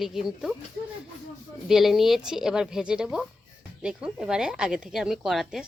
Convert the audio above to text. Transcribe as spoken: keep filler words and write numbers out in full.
কিন্তু বেলে নিয়েছি, এবার ভেজে নেব। দেখুন, এবারে আগে থেকে আমি কড়াতে।